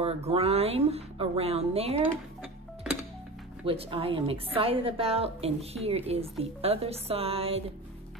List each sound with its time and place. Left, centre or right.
0.0 s speech: right
3.6 s speech: right